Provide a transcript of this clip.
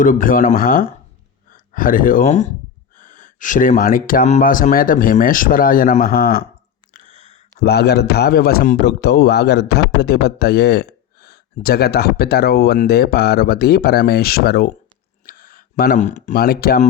గురుభ్యో నమః. హరి ఓం. శ్రీ మాణిక్యాంబా సమేత భీమేశ్వరాయ నమః. వాగర్ధావివ సంపృక్తౌ వాగర్ధ ప్రతిపత్తయే జగతః పితరౌ వందే పార్వతీ పరమేశ్వరౌ. మనం మాణిక్యాంబ.